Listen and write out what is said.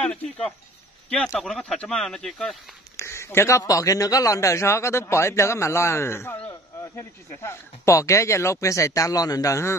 Ces koj pom kiag nws koj los nrawm zog koj twb pom ib pliag koj mam los. Pom kiag ces los kiag xais tas los nrawm nrawm.